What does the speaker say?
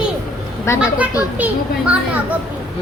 বাঁধাকপি। বাঁধাকপি।